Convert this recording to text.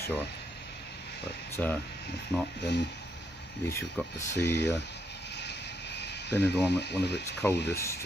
Sure. But if not, then at least you've got to see Benidorm at one of its coldest.